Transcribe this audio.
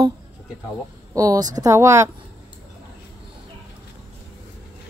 Sakit hawak. Oh, sakit hawak.